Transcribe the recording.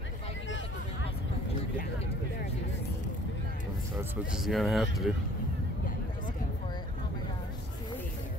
That's what she's gonna have to do.